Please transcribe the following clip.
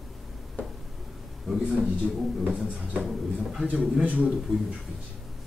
여기선 2제곱, 여기선 4제곱, 여기선 8제곱 이런 식으로도 보이면 좋겠지.